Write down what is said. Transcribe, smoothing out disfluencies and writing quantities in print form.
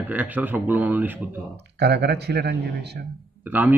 একসাথে সবগুলো মামলা নিষ্পত্তি হবে। কারা কারা ছিলেন আইনজীবী হিসেবে? আমি।